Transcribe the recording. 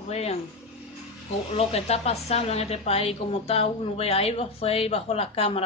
Vean lo que está pasando en este país, como está uno, ve, ahí fue y bajó la cámara.